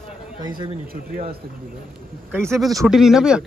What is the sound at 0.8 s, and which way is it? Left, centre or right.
Speech, right.